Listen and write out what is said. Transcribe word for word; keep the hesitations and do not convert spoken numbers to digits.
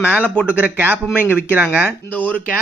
மேலே போட்டுக்கிற கேப்புமே இங்கே விற்கிறாங்க. இந்த ஒரு கேப்.